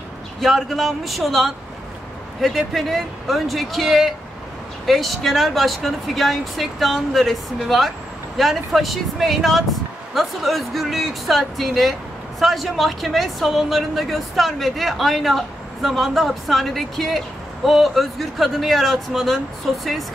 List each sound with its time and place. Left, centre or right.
0.4 s a woman's voice: centre